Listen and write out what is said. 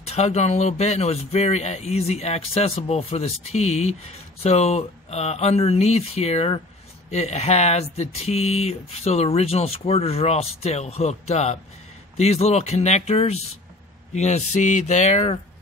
Tugged on a little bit, and it was very easy accessible for this T. So underneath here, it has the T, so the original squirters are all still hooked up. These little connectors, you're gonna see there.